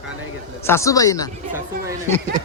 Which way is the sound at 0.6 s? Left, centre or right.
Centre.